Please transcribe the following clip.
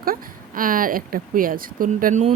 আর একটা পেঁয়াজ। তো নুন।